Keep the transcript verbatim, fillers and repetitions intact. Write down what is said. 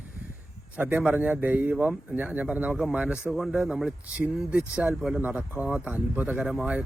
സത്യം പറഞ്ഞാൽ ദൈവം, ഞാൻ ഞാൻ പറഞ്ഞ നമുക്ക് മനസ്സുകൊണ്ട് നമ്മൾ ചിന്തിച്ചാൽ പോലെ നടക്കാത്ത അത്ഭുതകരമായ.